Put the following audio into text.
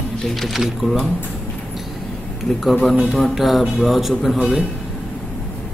এটাতে ক্লিক করলাম। ক্লিক করার পর নতুন একটা ব্রাউজ ওপেন হবে।